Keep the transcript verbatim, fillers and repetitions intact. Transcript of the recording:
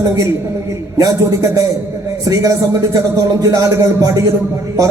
ഞാൻ ചോദിക്കട്ടെ, സ്ത്രീകളെ സംബന്ധിച്ചിടത്തോളം ചില ആളുകൾ പാടിയതും.